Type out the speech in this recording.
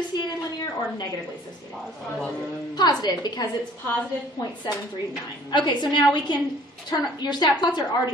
Associated linear or negatively associated? Positive. Positive, because it's positive 0.739. Okay, so now we can turn, your stat plots are already